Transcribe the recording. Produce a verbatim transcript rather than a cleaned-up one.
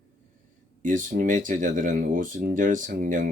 예수님의 제자들은 오순절 성령.